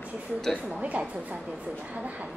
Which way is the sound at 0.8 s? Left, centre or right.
Right.